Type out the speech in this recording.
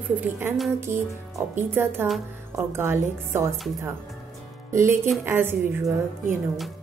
50 ml की और pizza था और गार्लिक सॉस भी था। लेकिन as usual you know.